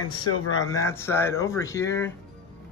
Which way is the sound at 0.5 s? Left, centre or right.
Centre.